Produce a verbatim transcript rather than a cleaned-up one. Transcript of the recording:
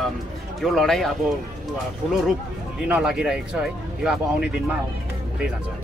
यो लडाइँ अब ठुलो रूप लिन लागिरहेको छ है। यो अब आउने दिनमा हुँदै जान्छ।